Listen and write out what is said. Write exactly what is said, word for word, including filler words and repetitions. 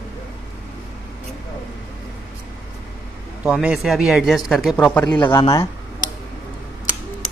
तो हमें इसे अभी एडजस्ट करके प्रॉपरली लगाना है।